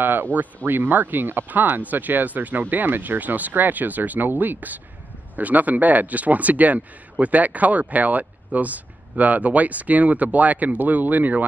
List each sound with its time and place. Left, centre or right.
0.0 s speech: right